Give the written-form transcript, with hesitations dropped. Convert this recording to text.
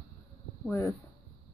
with